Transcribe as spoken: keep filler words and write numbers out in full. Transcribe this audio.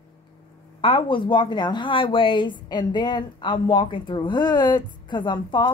I was walking down highways, and then I'm walking through hoods 'cause I'm following.